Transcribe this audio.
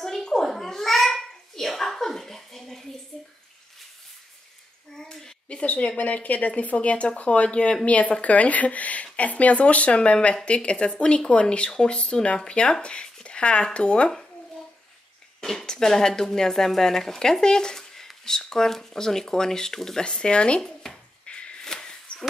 Unikornis? Jó, akkor még egyszer megnézzük. Biztos vagyok benne, hogy kérdezni fogjátok, hogy mi ez a könyv. Ezt mi az Auchanben vettük, ez az Unikornis hosszú napja. Itt hátul, itt be lehet dugni az embernek a kezét, és akkor az unikornis tud beszélni. Az